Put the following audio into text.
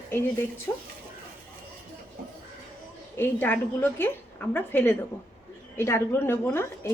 এই যে দেখছো, এই ডাঁটগুলোকে আমরা ফেলে দেবো, এই ডাঁটগুলো নেবো না। এই।